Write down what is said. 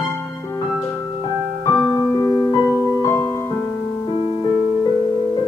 (no speech)